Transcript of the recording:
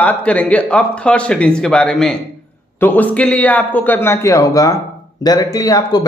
बात करेंगे अब थर्ड सेटिंग्स के बारे में। तो उसके लिए आपको करना क्या होगा, डायरेक्टली आपको।